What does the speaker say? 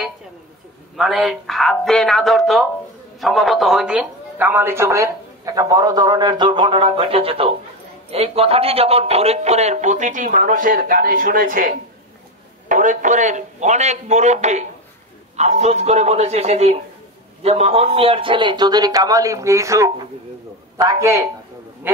মানে হাত দিয়ে না ধরতো, সম্ভবত ওই দিন কামাল ইউসুফের একটা বড় ধরনের দুর্ঘটনা ঘটে যেত। এই কথাটি যখন ফরিদপুরের প্রতিটি মানুষের কানে শুনেছে, ফরিদপুরের অনেক মুরব্বী আফসোস করে বলেছে সেদিন যে মোহন মিয়ার ছেলে চৌধুরী কামাল ইবনে ইউসুফ, তাকে।